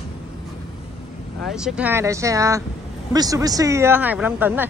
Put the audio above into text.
Đấy, chiếc thứ hai là xe Mitsubishi 2,5 tấn này.